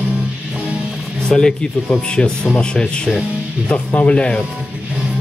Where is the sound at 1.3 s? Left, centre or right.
Centre.